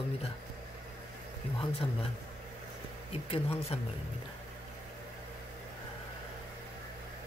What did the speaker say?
겁니다. 이 황산만, 입견 황산만입니다.